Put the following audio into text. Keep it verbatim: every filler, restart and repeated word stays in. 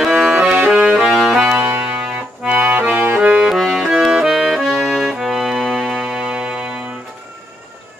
(no speech)